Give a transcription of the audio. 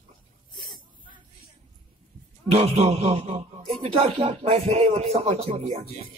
دوستو، اے جتاکی محفل وت سمجھ چنڳی آندی۔